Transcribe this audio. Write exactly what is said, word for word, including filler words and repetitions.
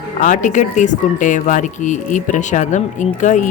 ఆ టికెట్ తీసుకుంటే వారికి ఈ ప్రసాదం ఇంకా.